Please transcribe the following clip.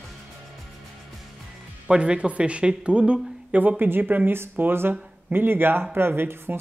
Pode ver que eu fechei tudo. Eu vou pedir para minha esposa me ligar para ver que funciona.